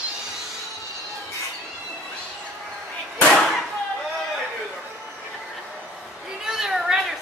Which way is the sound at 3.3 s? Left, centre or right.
Centre.